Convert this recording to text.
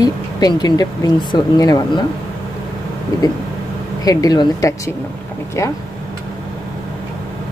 ഈ പെൻഗ്വിന്റെ വിങ്സ് ഇങ്ങനെ വന്ന് ഇതിൽ ഹെഡിൽ വന്ന് ടച്ച് ചെയ്യുന്ന കാണിക്കുക.